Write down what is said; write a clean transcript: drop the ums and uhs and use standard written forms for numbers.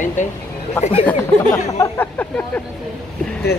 20.